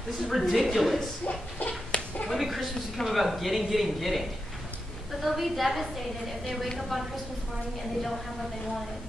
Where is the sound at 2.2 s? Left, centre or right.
Centre.